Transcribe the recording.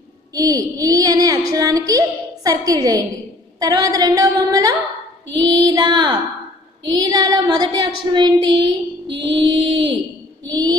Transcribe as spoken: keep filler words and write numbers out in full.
ఈ ఈ అనే అక్షరానికి సర్కిల్ చేయండి. తర్వాత రెండవ బొమ్మలో ఈలా. ఈలాలో మొదటి అక్షరం ఏంటి? ఈ. ఈ.